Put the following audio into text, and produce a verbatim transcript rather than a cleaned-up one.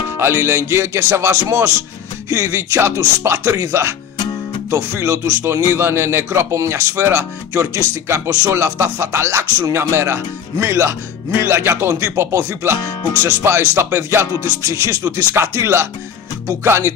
Αλληλεγγύη και σεβασμός η δικιά τους πατρίδα. Το φίλο τους τον είδανε νεκρό από μια σφαίρα και ορκίστηκαν πως όλα αυτά θα τα αλλάξουν μια μέρα. Μίλα, μίλα για τον τύπο από δίπλα που ξεσπάει στα παιδιά του της ψυχής του τη σκατήλα, που κάνει.